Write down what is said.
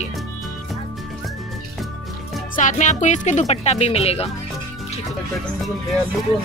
साथ में आपको इसके दुपट्टा भी मिलेगा। ठीक है। पैटर्न बिल्कुल नया लुक।